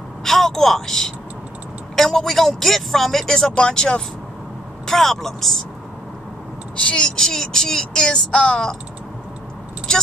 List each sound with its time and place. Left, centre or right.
0.2 s a sound: centre
2.0 s speech: centre
4.8 s speech: centre
6.8 s speech: centre